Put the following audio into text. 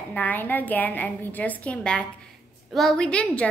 9 again, and we just came back. Well, we didn't just